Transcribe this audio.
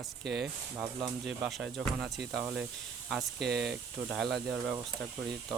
আজকে ভাবলাম যে বাসায় যখন আছি তাহলে আজকে একটু ঢালা দেওয়ার ব্যবস্থা করি। তো।